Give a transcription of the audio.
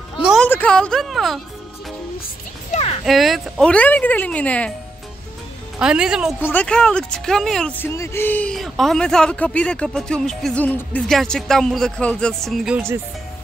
Ne oldu, kaldın mı? Çekilmiştik ya. Evet. Oraya mı gidelim yine? Anneciğim okulda kaldık, çıkamıyoruz şimdi. Ahmet abi kapıyı da kapatıyormuş, biz unuttuk. Biz gerçekten burada kalacağız şimdi, göreceğiz.